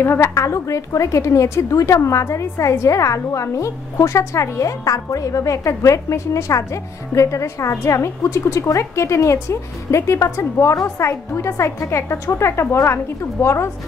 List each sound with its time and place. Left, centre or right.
0.0 s a woman's voice: left